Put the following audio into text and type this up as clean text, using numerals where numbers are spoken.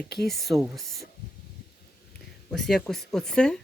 Такий соус. Ось якось оце.